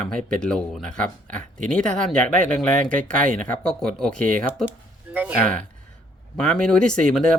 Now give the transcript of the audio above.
ำให้เป็น low นะครับอ่ะทีนี้ถ้าท่านอยากได้แรงๆใกล้ๆนะครับ ก็กดโอเคครับปุ๊บ Menu. มาเมนูที่ 4 เหมือนเดิม